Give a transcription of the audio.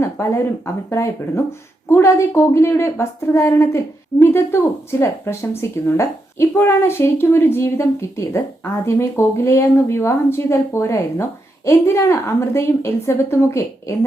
പലരും അഭിപ്രായപ്പെടുന്നു. കൂടാതെ കോകിലയുടെ വസ്ത്രധാരണത്തിൽ മിതത്വവും ചിലർ പ്രശംസിക്കുന്നുണ്ട്. ഇപ്പോഴാണ് ശരിക്കും ഒരു ജീവിതം കിട്ടിയത്. ആദ്യമേ കോകിലയെ അങ്ങ് വിവാഹം ചെയ്താൽ പോരായിരുന്നോ? എന്തിനാണ് അമൃതയും എലിസബത്തുമൊക്കെ?